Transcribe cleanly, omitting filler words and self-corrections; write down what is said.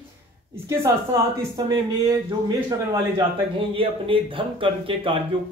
इसके साथ साथ इस समय में जो मेष लगन वाले जातक हैं ये अपने धर्म कर्म के कार्यों